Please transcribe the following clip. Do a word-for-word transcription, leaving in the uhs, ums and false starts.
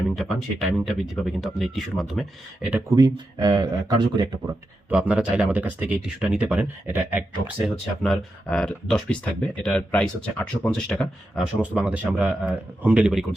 টাইমিংটা পান, সেই টাইমিংটা বৃদ্ধি পাবে কিন্তু আপনার এই টিস্যুর মাধ্যমে। এটা খুবই আহ, কার্যকরী একটা প্রোডাক্ট। তো আপনারা চাইলে আমাদের কাছ থেকে এই টিস্যুটা নিতে পারেন। এটা এক বক্সে হচ্ছে আপনার আর দশ পিস থাকবে। এটার প্রাইস হচ্ছে আটশো পঞ্চাশ টাকা। আহ, সমস্ত বাংলাদেশে আমরা হোম ডেলিভারি করছি।